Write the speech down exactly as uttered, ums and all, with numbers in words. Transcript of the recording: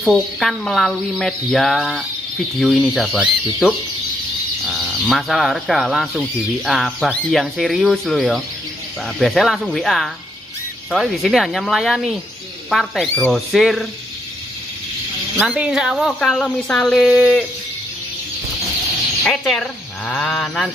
Infokan melalui media video ini sahabat YouTube. Nah, masalah harga langsung di W A bagi yang serius loh ya. Nah, biasanya langsung W A. Soalnya di sini hanya melayani partai grosir. Nanti insya Allah kalau misalnya ecer, nah nanti.